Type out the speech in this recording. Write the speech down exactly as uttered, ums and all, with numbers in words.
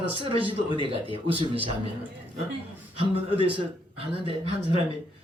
쓰러지도 은혜가 돼요. 웃으면서 하면은. 어? 한번 어디서 하는데 한 사람이.